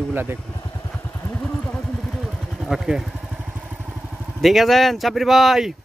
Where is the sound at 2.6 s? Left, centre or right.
Centre.